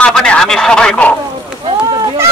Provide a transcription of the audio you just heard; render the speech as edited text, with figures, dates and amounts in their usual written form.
पनि हामी सबैको।